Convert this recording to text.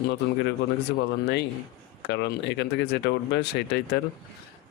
নতুন করে কোনো কিছু বলার নেই, কারণ এখান থেকে যেটা উঠবে সেটাই তার।